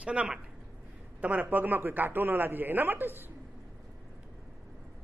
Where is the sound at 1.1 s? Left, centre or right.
Right.